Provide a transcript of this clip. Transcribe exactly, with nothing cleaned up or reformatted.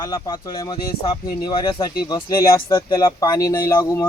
पाला पाचोळ्यामध्ये साप हे निवाऱ्यासाठी बसलेले असतात, त्याला पाणी नाही लागू म्हणून.